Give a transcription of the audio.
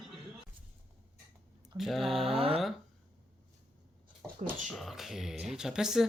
자, 그렇지. 오케이. 자, 패스.